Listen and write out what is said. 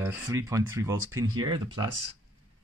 3.3 volts pin here, the plus.